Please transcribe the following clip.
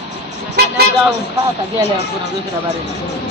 जाऊन खा का गेल्यावर पुन्हा दुसऱ्या बारीला.